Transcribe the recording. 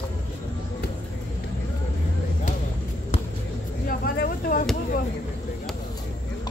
Mi papá le gusta jugar fútbol.